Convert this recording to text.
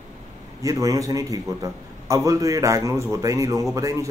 ये दवाइयों से नहीं ठीक होता। अव्वल तो ये डायग्नोज होता ही नहीं, लोगों को पता ही नहीं।